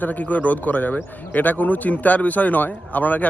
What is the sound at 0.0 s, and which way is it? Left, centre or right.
A man's voice, left.